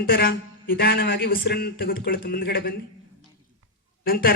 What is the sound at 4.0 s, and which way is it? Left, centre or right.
Speech, left.